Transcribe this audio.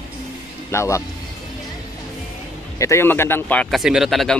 Lawak. Ito yung magandang park kasi meron talagang